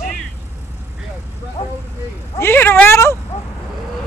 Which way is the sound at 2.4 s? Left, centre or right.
Left.